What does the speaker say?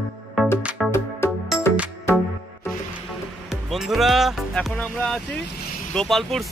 বন্ধুরা, এখন আমরা আছি গোপালপুর।